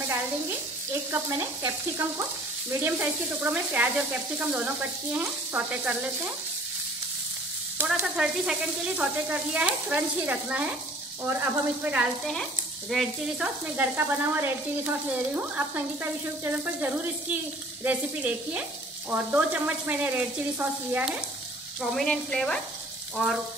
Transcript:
डाल देंगे 1 कप मैंने कैप्सिकम को मीडियम साइज के टुकड़ों में प्याज और कैप्सिकम दोनों कट किए हैं, सौते कर लेते हैं। थोड़ा सा 30 सेकंड के लिए सौते कर लिया है, क्रंच ही रखना है। और अब हम इसमें डालते हैं red chilli sauce. मैं घर का बना हुआ red chilli sauce ले रही हूँ। आप संगीता विश्व चैनल पर ज़रूर इसकी रेसिपी देखिए। और 2 चम्मच मैंने red chilli sauce लिया है, प्रोमिनेंट फ्लेवर। और